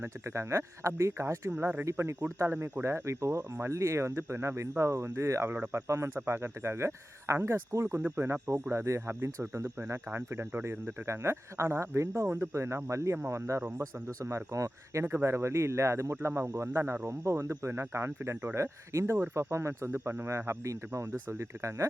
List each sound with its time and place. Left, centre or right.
0.0 s speech: right
7.9 s speech: right
15.0 s speech: right